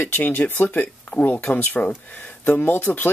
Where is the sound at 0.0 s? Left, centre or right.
Left.